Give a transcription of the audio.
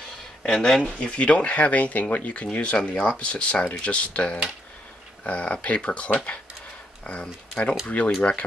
And then if you don't have anything, what you can use on the opposite side is just a paper clip. I don't really recommend.